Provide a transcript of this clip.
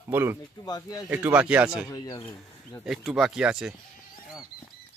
বলুন। একটু বাকি আছে। একটু বাকি আছে। হয়ে যাবে। একটু বাকি আছে।